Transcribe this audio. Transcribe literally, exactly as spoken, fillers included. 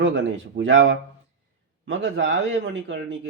गणेश पूजावा. मग जावे मणिकर्णिके.